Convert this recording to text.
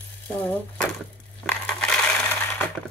Так.